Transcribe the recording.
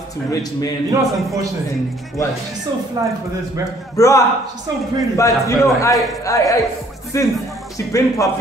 To rich men. You know what's unfortunate? And what? She's so fly for this, bruh. Bruh. She's so pretty. But you know, I since she been popular.